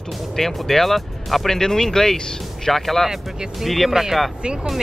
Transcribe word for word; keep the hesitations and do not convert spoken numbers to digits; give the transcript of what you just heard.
O tempo dela aprendendo o inglês, já que ela é, porque viria pra cá. Cinco.